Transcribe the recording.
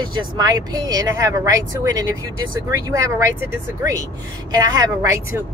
It's just my opinion. I have a right to it. And if you disagree, you have a right to disagree. And I have a right to